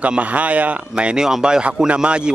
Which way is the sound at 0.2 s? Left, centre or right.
Right.